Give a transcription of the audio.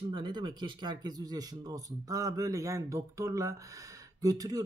Ne demek, keşke herkes 100 yaşında olsun. Daha böyle yani doktorla götürüyoruz.